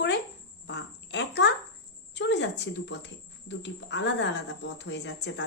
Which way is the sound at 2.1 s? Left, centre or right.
Left.